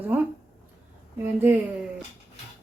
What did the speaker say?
இது வந்து.